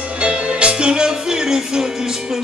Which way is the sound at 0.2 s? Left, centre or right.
Right.